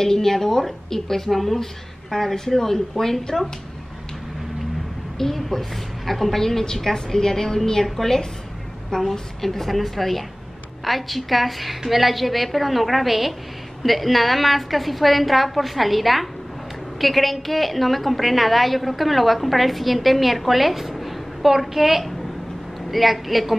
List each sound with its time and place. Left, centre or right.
0.0 s a woman's voice: centre
5.2 s a woman's voice: centre
9.4 s a woman's voice: centre
20.9 s a sound: centre
21.5 s a woman's voice: centre